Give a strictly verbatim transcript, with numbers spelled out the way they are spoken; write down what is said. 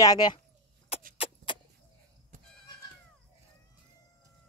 आ गया।